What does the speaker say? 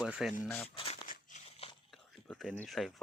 เปอร์เซ็นต์นะครับ 90%นี่ใส่ไฟ